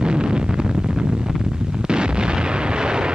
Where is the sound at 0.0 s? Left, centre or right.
Right.